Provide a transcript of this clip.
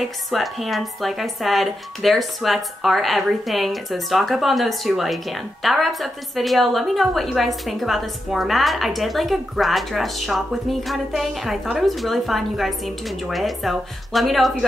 Sweatpants. Like I said, their sweats are everything, so stock up on those two while you can. That wraps up this video. Let me know what you guys think about this format. I did like a grad dress shop with me kind of thing, and I thought it was really fun. You guys seemed to enjoy it, so let me know if you